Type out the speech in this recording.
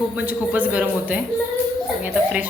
खूप म्हणजे खूपच गरम होतं आहे. मी आता फ्रेश.